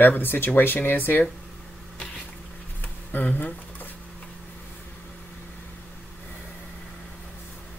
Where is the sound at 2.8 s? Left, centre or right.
Left.